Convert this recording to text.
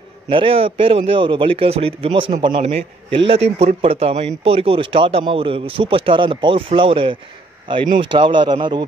நிறைய பேர் வந்து அவர் வலிக்க சொல்லி விமர்சனம் பண்ணாலுமே எல்லாத்தையும் பொருட்படுத்தாமல் இப்போ வரைக்கும் ஒரு ஸ்டார்டமாக ஒரு சூப்பர் ஸ்டாராக அந்த பவர்ஃபுல்லாக ஒரு இன்னும் ட்ராவல் ஆகிறாருன்னா ரொம்ப.